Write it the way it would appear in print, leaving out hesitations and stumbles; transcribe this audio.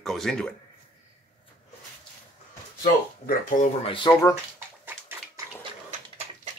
Goes into it. So I'm going to pull over my silver.